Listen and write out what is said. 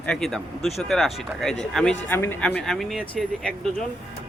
একই দাম, 283 টাকা। এই যে আমি আমি আমি আমি নিয়েছি এই যে এক ডজন।